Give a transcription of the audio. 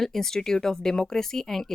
Institute of Democracy and